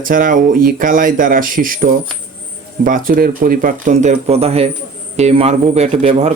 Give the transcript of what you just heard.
এছাড়াও ইকালাই দ্বারা সৃষ্ট বাছুরের পরিপাকতন্ত্রের প্রদাহে এই মার্বোভেট ব্যবহার।